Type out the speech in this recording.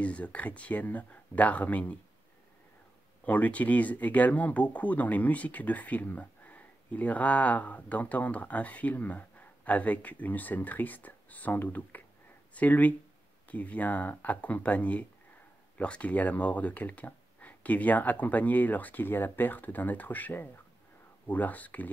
Chrétienne d'Arménie. On l'utilise également beaucoup dans les musiques de films. Il est rare d'entendre un film avec une scène triste sans doudouk. C'est lui qui vient accompagner lorsqu'il y a la mort de quelqu'un, qui vient accompagner lorsqu'il y a la perte d'un être cher, ou lorsqu'il